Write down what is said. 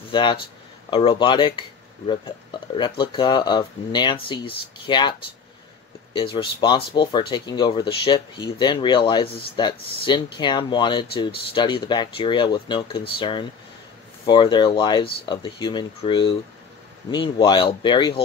That a robotic replica of Nancy's cat is responsible for taking over the ship. He then realizes that Syncam wanted to study the bacteria with no concern for their lives of the human crew. Meanwhile, Barry